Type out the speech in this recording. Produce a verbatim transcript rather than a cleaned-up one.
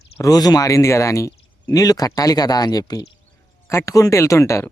రోజు మారింది కదా అని, నీళ్లు కట్టాలి కదా అని చెప్పి కట్టుకుంటూ వెళ్తుంటారు.